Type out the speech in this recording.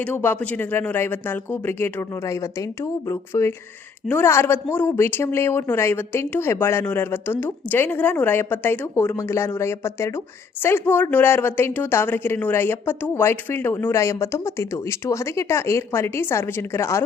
Bapujinagar 154, brigade road 158, Brookefield 163, BTM layout 158, Hebbal 161, Jayanagar 175, Koramangala 172, silk board 168, Tavarekere 170, Whitefield 189 ಇದ್ದು, ಇಷ್ಟು ಹದಗೆಟ್ಟ air quality ಸಾರ್ವಜನಿಕರ.